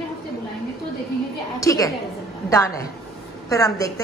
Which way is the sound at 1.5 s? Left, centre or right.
Centre.